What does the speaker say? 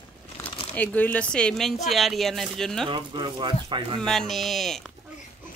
এগুলো সেম ইঞ্চি আরিয়ানের জন্য, মানে।